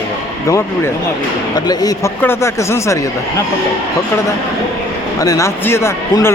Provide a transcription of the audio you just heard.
ગમા પીપળિયા. એટલે એ ફક્કડ હતા કે સંસારી હતા? ના, ફક્કડ. ફક્કડ હતા. અને નાથજી હતા કુંડળ.